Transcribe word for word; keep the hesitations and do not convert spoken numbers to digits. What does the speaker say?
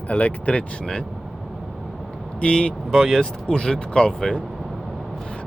Elektryczny i bo jest użytkowy.